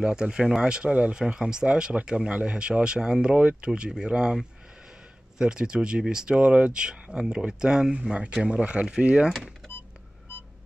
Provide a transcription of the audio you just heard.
2010 ل 2015، ركبنا عليها شاشة اندرويد، 2 GB RAM، 32 GB storage، اندرويد 10 مع كاميرا خلفية.